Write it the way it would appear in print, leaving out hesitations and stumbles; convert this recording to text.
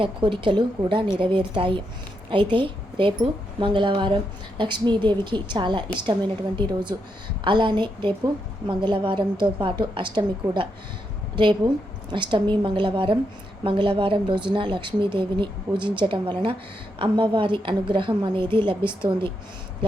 కోరికలు కూడా నెరవేరుతాయి. అయితే రేపు మంగళవారం లక్ష్మీదేవికి చాలా ఇష్టమైనటువంటి రోజు. అలానే రేపు మంగళవారంతో పాటు అష్టమి కూడా. రేపు అష్టమి మంగళవారం రోజున లక్ష్మీదేవిని పూజించటం వలన అమ్మవారి అనుగ్రహం అనేది లభిస్తుంది.